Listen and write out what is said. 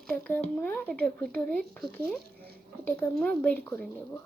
এটাকে আমরা এটার ভিতরে ঢুকে এটাকে আমরা বের করে নেব।